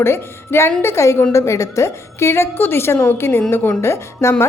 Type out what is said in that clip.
രണ്ട് കൈകൊണ്ടും എടുത്ത് കിഴക്കു ദിശ നോക്കി നിന്നുകൊണ്ട് നമ്മൾ